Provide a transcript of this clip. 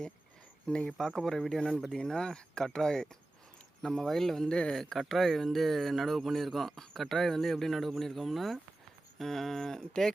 இன்றைக்கி பார்க்க போகிற வீடியோ என்னென்னு பார்த்தீங்கன்னா, கற்றாழை. நம்ம வயலில் வந்து கற்றாழை வந்து நடவு பண்ணியிருக்கோம். கற்றாழை வந்து எப்படி நடவு பண்ணியிருக்கோம்னா, தேக்கு.